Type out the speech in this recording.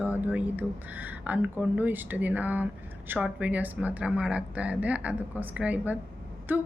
ಅದು ಇದು ಅಂದ್ಕೊಂಡು ಇಷ್ಟು ದಿನ ಶಾರ್ಟ್ ವೀಡಿಯೋಸ್ ಮಾತ್ರ ಮಾಡಾಕ್ತಾಯಿದ್ದೆ. ಅದಕ್ಕೋಸ್ಕರ ಇವತ್ತು.